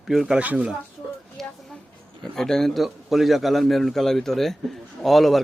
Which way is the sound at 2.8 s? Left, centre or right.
Centre.